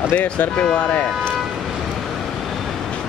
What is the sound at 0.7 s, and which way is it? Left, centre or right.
Speech, left.